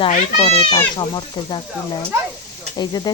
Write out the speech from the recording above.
যাই করে তার সমর্থে যা কুলায়। এই যে।